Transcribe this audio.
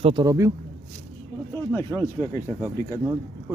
Kto to robił? No to na Śląsku jakaś ta fabryka, no.